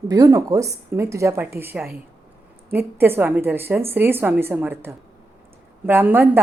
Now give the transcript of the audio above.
भिऊ नकोस, मी तुझ्या पाठीशी आहे. नित्य स्वामी दर्शन. श्री स्वामी समर्थ. ब्राह्मण.